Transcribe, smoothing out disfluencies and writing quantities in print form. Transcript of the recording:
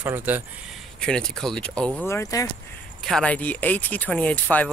Front of the Trinity College Oval right there. Cat ID AT285.